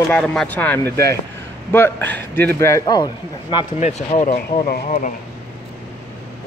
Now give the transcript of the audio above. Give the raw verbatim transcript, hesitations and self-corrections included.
A lot of my time today, but did it back. Oh, not to mention, hold on, hold on, hold on.